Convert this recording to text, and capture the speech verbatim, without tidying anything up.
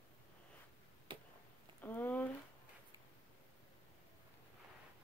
음.